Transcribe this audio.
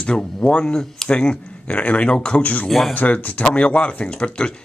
Is there one thing, and I know coaches love to tell me a lot of things, but